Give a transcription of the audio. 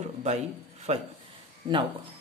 By 5. Now.